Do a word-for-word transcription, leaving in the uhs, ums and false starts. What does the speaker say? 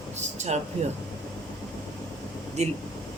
Çarpıyor. Dil.